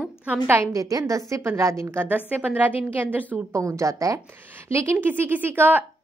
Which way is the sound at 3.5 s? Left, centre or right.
Right.